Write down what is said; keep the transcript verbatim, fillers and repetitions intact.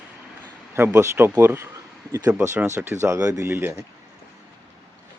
ह्या बस स्टॉपवर इथे बसण्यासाठी जागा दिलेली आहे.